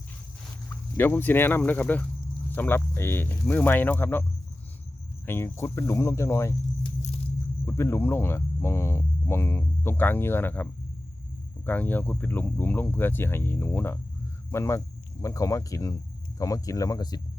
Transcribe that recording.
เดี๋ยวผมสิแนะนำนะครับเด้อ สำหรับไอ้มือใหม่เนาะครับเนาะ ให้ขุดเป็นหลุมลงจักหน่อย ขุดเป็นหลุมลงอะ หม่องตรงกลางเหยื่อนะครับ ตรงกลางเหยื่อขุดเป็นหลุมลงเพื่อสิให้หนูน่ะ มันเข้ามากิน เข้ามากินแล้วมันก็สิ